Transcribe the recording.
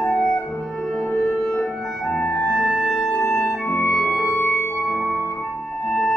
(no speech)